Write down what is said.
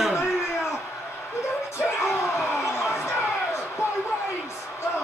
Mania! You gotta be kidding! Oh, by Reigns!